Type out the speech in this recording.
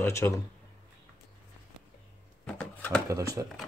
Açalım arkadaşlar.